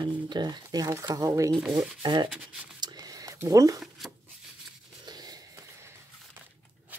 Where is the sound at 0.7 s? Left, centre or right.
Right.